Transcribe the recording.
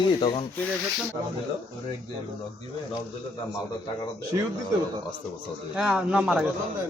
তখন হ্যাঁ, না, মারা গেছে।